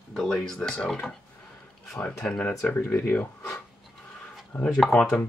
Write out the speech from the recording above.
Delays this out 5-10 minutes every video. There's your Quantum.